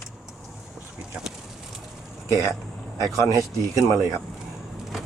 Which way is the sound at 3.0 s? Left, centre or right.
Right.